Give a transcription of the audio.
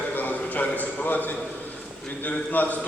Та надзвичайних ситуацій від 19.